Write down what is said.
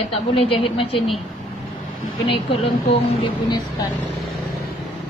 Tak boleh jahit macam ni. Kena ikut lengkung dia punya span.